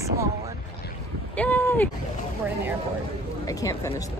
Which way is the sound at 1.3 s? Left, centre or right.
Centre.